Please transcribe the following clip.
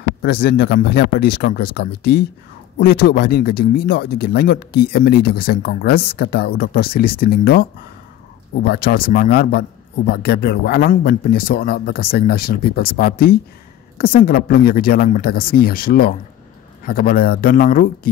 Presiden jong ka Meghalaya Pradesh Congress Committee, u la ïathuh ba hadien ka jingmih noh jong ki lai ngut ki MLA jong ka seng Congress, kata u Dr. Celestine Lyngdoh, u Bah Charles Marngar bad u Bah Gabriel Wahlang ban pynïasoh noh bad ka seng National People's Party, ka seng ka la pynlong ïa ka jingïalang mynta ka sngi ha Shillong, ha kaba la don lang ruh ki